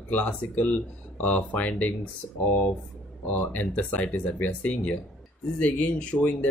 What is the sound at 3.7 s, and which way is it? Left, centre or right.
Speech, left.